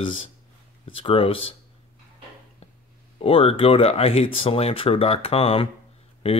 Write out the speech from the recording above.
It's gross. Or go to ihatecilantro.com. Maybe